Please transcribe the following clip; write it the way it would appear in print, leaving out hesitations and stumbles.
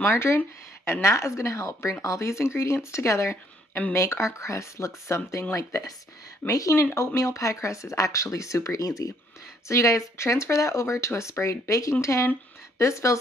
Margarine, and that is going to help bring all these ingredients together and make our crust look something like this. Making an oatmeal pie crust is actually super easy. So you guys transfer that over to a sprayed baking tin. This fills